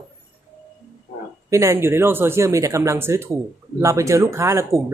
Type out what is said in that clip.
พี่แนนอยู่ในโลกโซเชียลมีแต่กำลังซื้อถูก เราไปเจอลูกค้าละกลุ่ม